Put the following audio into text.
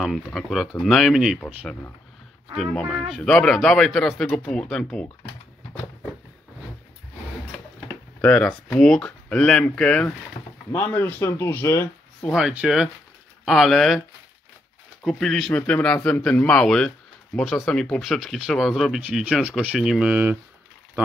Nam akurat najmniej potrzebna w tym momencie. Dobra, dawaj teraz ten pług. Teraz pług, Lemken. Mamy już ten duży, słuchajcie, ale kupiliśmy tym razem ten mały, bo czasami poprzeczki trzeba zrobić i ciężko się nim.